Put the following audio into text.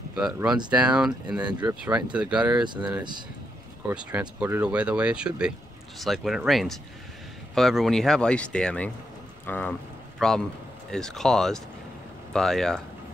But runs down and then drips right into the gutters, and then it's of course transported away the way it should be, just like when it rains. However, when you have ice damming, problem is caused by